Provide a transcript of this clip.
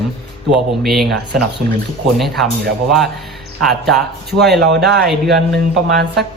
ตัวผมเองอะสนับสนุนทุกคนให้ทำอยู่แล้ว เพราะว่าอาจจะช่วยเราได้เดือนหนึ่งประมาณสัก